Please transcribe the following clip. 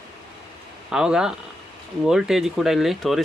ಆವಾಗ ವೋಲ್ಟೇಜ್ ಕೂಡ ಇಲ್ಲಿ.